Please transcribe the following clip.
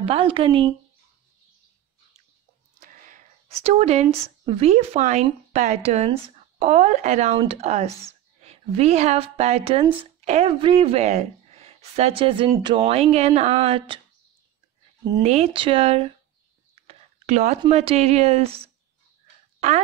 Balcony. Students, we find patterns all around us. We have patterns everywhere, such as in drawing and art, nature, cloth materials, and